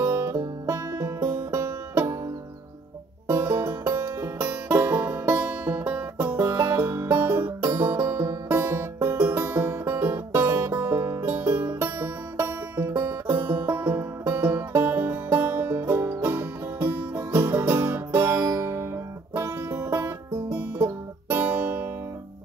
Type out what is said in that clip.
(no speech)